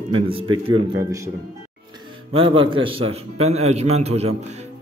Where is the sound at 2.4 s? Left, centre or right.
Right.